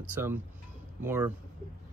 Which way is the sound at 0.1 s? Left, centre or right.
Centre.